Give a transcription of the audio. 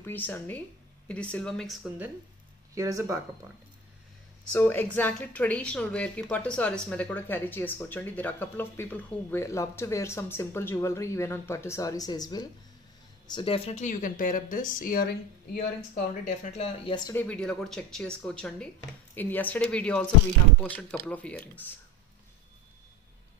Piece అండి. ఇది silver mix kundan. Here is a back part. So exactly traditional వేర్కి పట్టు సారీస్ మీద కూడా carry చేసుకోవచ్చు అండి. There are couple of people who love to wear some simple jewellery even on pattu sarees as well. So definitely you can pair up this earrings. కావాలంటే డెఫినెట్గా yesterday వీడియోలో కూడా check చేసుకోవచ్చు అండి. In yesterday video also we have posted couple of earrings.